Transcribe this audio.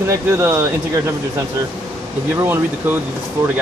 Connected Integair temperature sensor. If you ever want to read the code, you just forward.